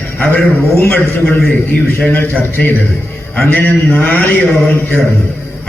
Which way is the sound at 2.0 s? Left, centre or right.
Left.